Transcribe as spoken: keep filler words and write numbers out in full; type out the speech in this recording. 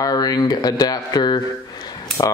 Wiring adapter.